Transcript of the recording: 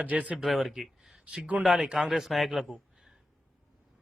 JCB డ్రైవర్కి. సిగ్గుండాలి కాంగ్రెస్ నాయకులకు.